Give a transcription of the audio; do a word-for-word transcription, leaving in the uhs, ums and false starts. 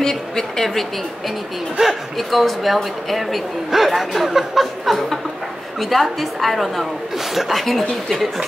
It with everything, anything. It goes well with everything that I'm eating. Without this, I don't know. I need this.